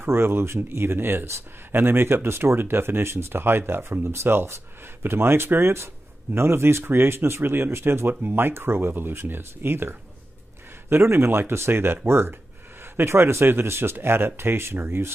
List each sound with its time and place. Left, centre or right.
0.0 s speech: right